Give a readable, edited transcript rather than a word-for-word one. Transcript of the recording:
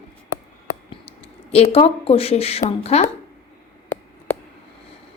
একক কোষের সংখ্যা।